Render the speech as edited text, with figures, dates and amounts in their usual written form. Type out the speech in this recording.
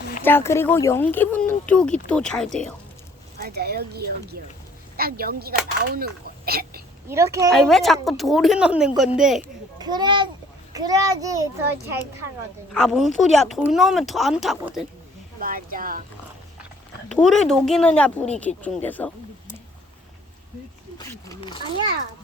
자, 그리고 연기 붙는 쪽이 또 잘 돼요. 맞아, 여기 여기 여기. 딱 연기가 나오는 거. 이렇게. 아니, 왜 자꾸 돌을 넣는 건데? 그래야지 더 잘 타거든. 아, 뭔 소리야. 돌 넣으면 더 안 타거든. 맞아. 돌을 녹이느냐 불이 집중돼서. 아니야.